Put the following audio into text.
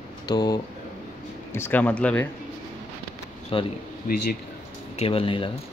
तो इसका मतलब है, sorry VGA cable नहीं लगा।